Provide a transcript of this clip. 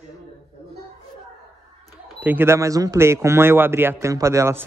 Tem que dar mais um play. Como eu abri a tampa dela.